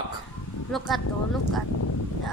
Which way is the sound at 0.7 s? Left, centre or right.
Centre.